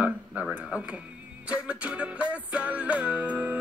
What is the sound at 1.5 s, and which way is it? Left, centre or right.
Music, centre.